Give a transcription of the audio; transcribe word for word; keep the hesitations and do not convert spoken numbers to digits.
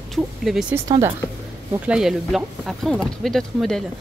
Tous les W C standards. Donc là, il y a le blanc. Après, on va retrouver d'autres modèles.